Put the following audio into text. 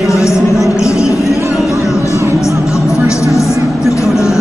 Wrestling at 84 pounds, up first from South Dakota,